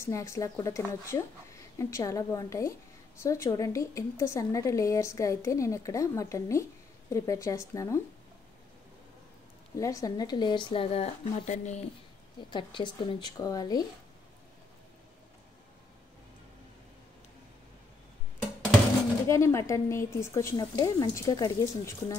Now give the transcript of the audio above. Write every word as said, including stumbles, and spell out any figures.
Snacks లాగా కూడా తినొచ్చు అండ్ చాలా బాగుంటాయి. సో చూడండి ఎంత సన్నటి లేయర్స్గా అయితే నేను ఇక్కడ మటన్ని ప్రిపేర్ చేస్తున్నాను. ఇలా సన్నటి లేయర్స్ లాగా మటన్ని కట్ చేసుకుని ఉంచుకోవాలి. ముందుగానే మటన్ని తీసుకొచ్చినప్పుడే మంచిగా కడిగేసి ఉంచుకున్నాను.